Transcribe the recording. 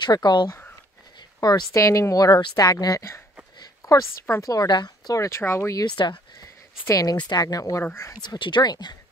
Trickle or standing water, stagnant. Of course, from Florida, Florida Trail, we're used to standing stagnant water. It's what you drink.